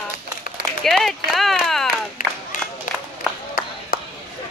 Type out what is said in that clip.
Good job.